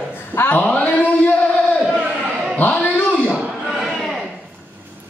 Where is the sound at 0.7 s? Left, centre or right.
Left.